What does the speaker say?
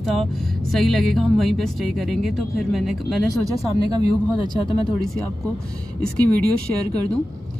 सही लगेगा हम वहीं पे स्टे करेंगे। तो फिर मैंने सोचा सामने का व्यू बहुत अच्छा है तो मैं थोड़ी सी आपको इसकी वीडियो शेयर कर दूं।